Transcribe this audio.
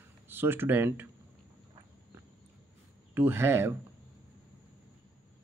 So student, to have